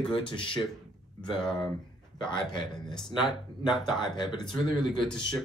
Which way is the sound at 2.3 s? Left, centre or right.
Centre.